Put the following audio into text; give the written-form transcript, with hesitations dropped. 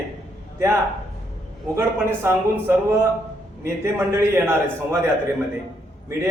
त्या उघडपणे सांगून सर्व नेते मंडळी येणार आहेत संवाद यात्रेमध्ये. मीडिया.